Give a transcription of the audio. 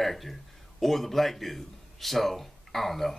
Character or the black dude. So I don't know.